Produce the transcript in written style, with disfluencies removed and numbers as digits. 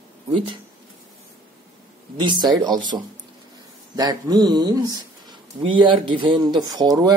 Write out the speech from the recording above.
with this side also. That means we are given the forward.